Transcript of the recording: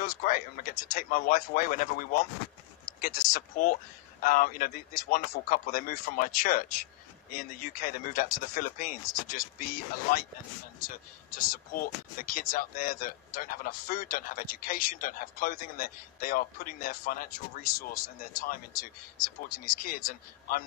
Feels great. I'm gonna get to take my wife away whenever we want. Get to support, this wonderful couple. They moved from my church in the UK. They moved out to the Philippines to just be a light and to support the kids out there that don't have enough food, don't have education, don't have clothing, and they are putting their financial resource and their time into supporting these kids. And I'm